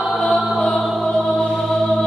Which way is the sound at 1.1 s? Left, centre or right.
Centre.